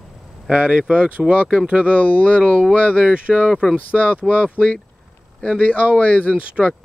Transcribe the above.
Howdy folks, welcome to the little weather show from South Wellfleet and the always instructive